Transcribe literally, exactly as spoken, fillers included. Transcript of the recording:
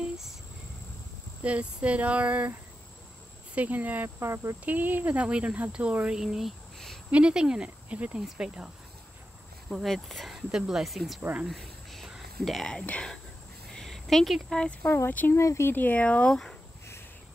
This is our secondary property that we don't have to worry any anything in it. Everything's paid off with the blessings from Dad. Thank you guys for watching my video.